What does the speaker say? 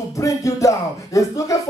Bring you down. He's looking for.